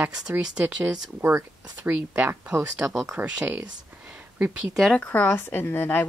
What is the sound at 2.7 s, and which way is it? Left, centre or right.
Speech, centre.